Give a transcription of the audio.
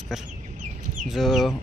जो.